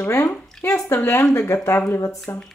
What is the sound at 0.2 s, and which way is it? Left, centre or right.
Speech, left.